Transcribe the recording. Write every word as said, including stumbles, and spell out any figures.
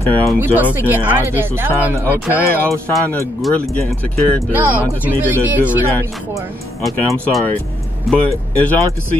Okay, I'm joking. We supposed to get out of that. I just was trying to. That wasn't a joke. Okay, I was trying to really get into character. and I just No, because you really did needed a good cheat on me reaction. before. Okay, I'm sorry. But as y'all can see,